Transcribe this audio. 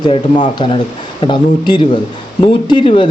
ആയിട്ട് മാക്കാനാണ് കേട്ടോ. 120. 120.